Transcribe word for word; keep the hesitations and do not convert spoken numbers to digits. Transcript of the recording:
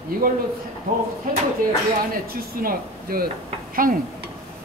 이걸로 세- 더 새로 제 그 안에 주스나 저 향.